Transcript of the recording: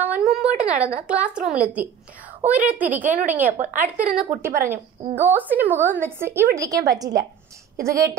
അവൻ മുമ്പോട്ട് നടന്ന് ക്ലാസ് റൂമിലെത്തി. ഒരിടത്തിരിക്കാൻ തുടങ്ങിയപ്പോൾ അടുത്തിരുന്ന കുട്ടി പറഞ്ഞു, ഗോസിന് മുഖം വെച്ച് ഇവിടെ ഇരിക്കാൻ പറ്റില്ല. ഇത് കേട്ട്